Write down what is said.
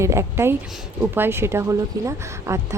একটাই উপায়, সেটা হলো কিনা।